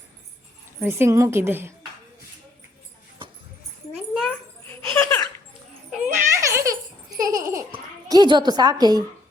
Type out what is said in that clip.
હવે સિંગ મૂકી દે. કી જોતું સા કે ઈ?